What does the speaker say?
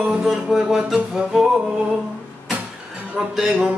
El juego a tu favor. No tengo.